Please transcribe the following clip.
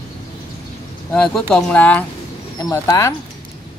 Rồi cuối cùng là M8.